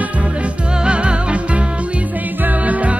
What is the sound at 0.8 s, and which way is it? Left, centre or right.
Music, right.